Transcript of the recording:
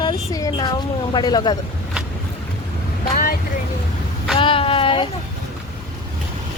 ಕಳಿಸಿ ನಾವು ನಮ್ಮ ಗಾಡೀಲಿ ಹೋಗೋದು. ಬಾಯ್. ಬಾಯ್.